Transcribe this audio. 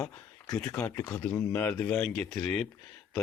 Kötü kalpli kadının merdiven getirip.